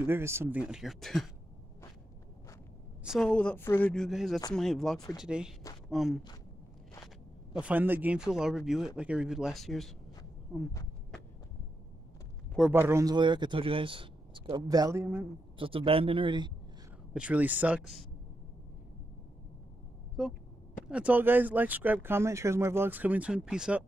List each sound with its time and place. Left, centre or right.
0.0 s speech: centre
3.0 s speech: centre
7.5 s speech: centre
12.5 s speech: centre
15.5 s a man's voice: right
17.1 s speech: centre
20.9 s speech: centre